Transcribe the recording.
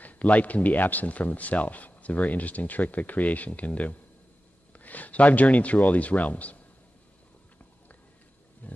Light can be absent from itself. It's a very interesting trick that creation can do. So I've journeyed through all these realms.